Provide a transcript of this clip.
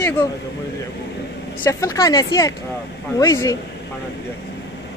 يعقوب. هذا مولاي يعقوب. شاف في القناة ياك؟ هو يجي. القناة ديالك.